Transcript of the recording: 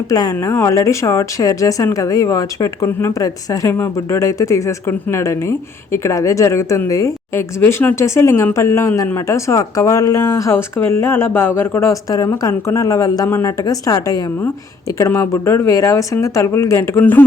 Plan already short share చేశాను కదా, ఈ వాచ్ పెట్టుకుంటున్నాం ప్రతిసారి మా బుడ్డోడైతే తీసేసుకుంటున్నాడని. ఇక్కడ అదే జరుగుతుంది. ఎగ్జిబిషన్ వచ్చేసి లింగంపల్లిలో ఉందన్నమాట. సో అక్క వాళ్ళ హౌస్కి వెళ్ళి అలా బావగారు కూడా వస్తారేమో కనుక్కొని అలా వెళ్దాం అన్నట్టుగా స్టార్ట్ అయ్యాము. ఇక్కడ మా బుడ్డోడు వేరావశంగా తలుపులు గెంటుకుంటూ.